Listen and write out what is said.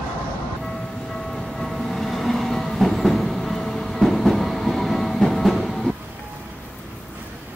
(no speech)